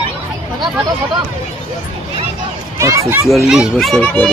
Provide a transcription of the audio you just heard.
144 বছর পরে।